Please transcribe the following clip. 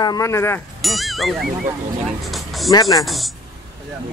Măn này đây. Mét này.